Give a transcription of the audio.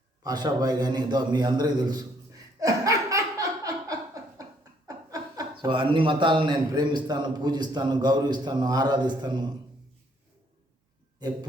పాషాబాయ్ కానీ ఏదో మీ అందరికీ తెలుసు. సో అన్ని మతాలను నేను ప్రేమిస్తాను, పూజిస్తాను, గౌరవిస్తాను, ఆరాధిస్తాను. ఎప్పుడు.